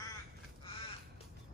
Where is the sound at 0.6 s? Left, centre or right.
Centre.